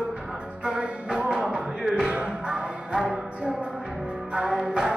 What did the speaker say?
It's one, yeah. I like to.